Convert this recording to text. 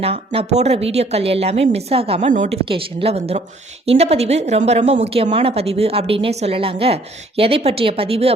நான் போடுற வீடியோக்கள் எல்லாமே மிஸ் ஆகாமல் நோட்டிஃபிகேஷனில் வந்துடும். இந்த பதிவு ரொம்ப ரொம்ப முக்கியமான பதிவு அப்படின்னே சொல்லலாங்க. எதை பற்றிய பதிவு?